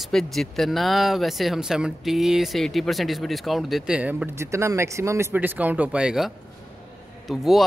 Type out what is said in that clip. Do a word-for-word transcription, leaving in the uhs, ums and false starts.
इस पर जितना वैसे हम सेवेंटी से एटी परसेंट इस पर डिस्काउंट देते हैं, बट जितना मैक्सिमम इस पर डिस्काउंट हो पाएगा तो वो।